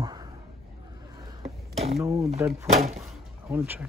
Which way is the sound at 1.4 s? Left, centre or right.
Right.